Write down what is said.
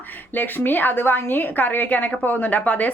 ലക്ഷ്മി അത് വാങ്ങി കറി വെക്കാനൊക്കെ പോകുന്നുണ്ട്. അപ്പോൾ അതേ